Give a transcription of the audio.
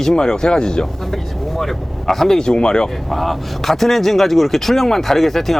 320마력 세 가지죠. 325마력. 아, 325마력. 예. 아, 같은 엔진 가지고 이렇게 출력만 다르게 세팅한.